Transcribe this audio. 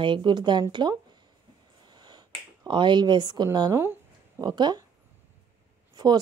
ఎగురు దాంట్లో ఆయిల్ వేసుకున్నాను. ఒక 4.